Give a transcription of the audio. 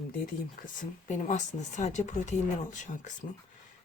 Dediğim kısım benim aslında sadece proteinden oluşan kısmım.